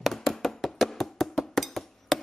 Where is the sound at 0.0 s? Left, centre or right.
Centre.